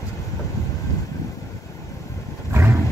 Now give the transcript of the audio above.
(no speech)